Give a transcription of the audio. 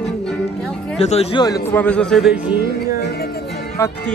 Já tô de olho, tomar mais uma cervejinha. Aqui.